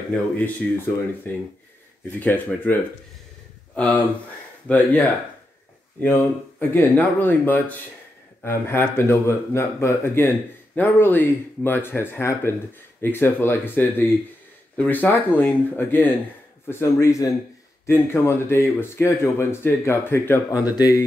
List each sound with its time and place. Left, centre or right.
0.4 s speech: left
3.7 s speech: left
16.6 s speech: left
20.5 s speech: left